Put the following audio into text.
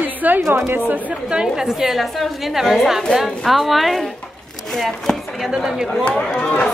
Ça, ils vont aimer ça certain parce que la sœur Julienne avait un semblant. Ah ouais? Mais après, ils se regardaient dans le miroir.